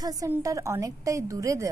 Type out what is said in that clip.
Centre অনেকটাই দূরে।